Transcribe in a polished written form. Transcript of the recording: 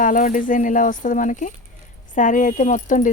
All over design ఇలా వస్తుంది మనకి. శారీ అయితే మొత్తం.